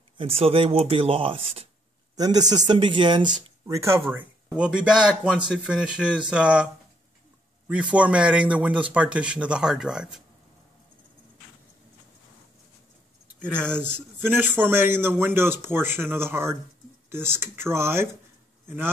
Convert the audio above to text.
And so they will be lost. Then the system begins recovery. We'll be back once it finishes reformatting the Windows partition of the hard drive. It has finished formatting the Windows portion of the hard disk drive, and now